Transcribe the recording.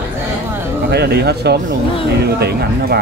Con thấy là đi hết sớm luôn, đi đưa tiễn ảnh nó vào.